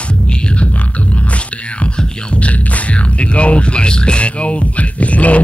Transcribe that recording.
Yeah, rock around style. Yo, check it out. It goes like that. Goes like that. Flow.